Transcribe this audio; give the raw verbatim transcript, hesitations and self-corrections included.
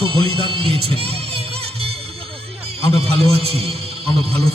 বলিদান দিয়েছেন। আমরা ভালো আছি, আমরা ভালো।